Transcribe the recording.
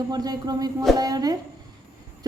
পর্যায়ক্রমিক মূল্যায়নের।